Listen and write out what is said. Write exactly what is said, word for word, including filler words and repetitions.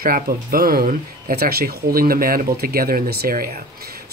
Strap of bone that's actually holding the mandible together in this area.